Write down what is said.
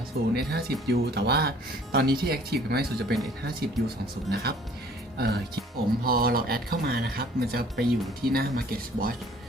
0 S50U แต่ว่าตอนนี้ที่ Active กันมากที่สุดจะเป็น S50U 20นะครับ คลิปผมพอเรา add เข้ามานะครับ มันจะไปอยู่ที่หน้า Market Watch.